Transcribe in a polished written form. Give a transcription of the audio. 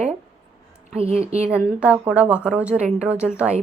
ఇదంతా కూడా ఒకరోజు 2 రోజులతో.